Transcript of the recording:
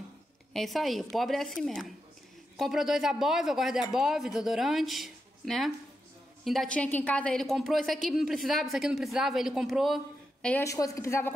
É isso aí, o pobre é assim mesmo. Comprou dois Above, eu gosto de Above, desodorante, né? Ainda tinha aqui em casa, ele comprou. Isso aqui não precisava, isso aqui não precisava, ele comprou. Aí as coisas que precisava.